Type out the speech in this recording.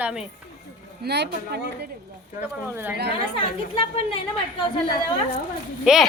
आम्ही. नाही, पप्पांनी. मला सांगितलं पण नाही ना मटका उचलला तेव्हा. ए.